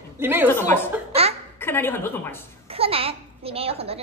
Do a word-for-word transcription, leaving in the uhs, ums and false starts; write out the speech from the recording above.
里面有这种关系啊。柯南里有很多种关系。柯南里面有很多。